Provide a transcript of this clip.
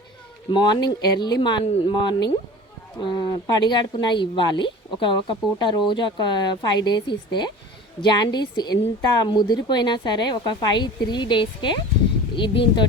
Morning early morning పడిగడుపున ఇవ్వాలి. ఒక పూట రోజు ఒక 5 డేస్ ఇస్తే జాండీస్ ఎంత ముదిరిపోయినా సరే ఒక 5-3 డేస్కే దీంతో.